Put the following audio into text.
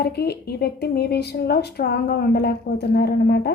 ఈ వ్యక్తి మీ విషయంలో స్ట్రాంగ్గా ఉండలేకపోతున్నారు అనమాట.